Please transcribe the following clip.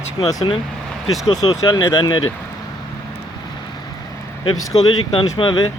Çıkmasının psikososyal nedenleri ve psikolojik danışma ve